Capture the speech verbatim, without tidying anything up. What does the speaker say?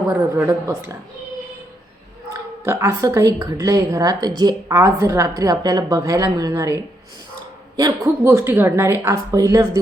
रडत बसला. तर असं काही घडलं आहे घरात जे आज रात्री आपल्याला बघायला मिळणार आहे. यार, खूप गोष्टी घडणार आहे. आज पहिल्याच दिवस.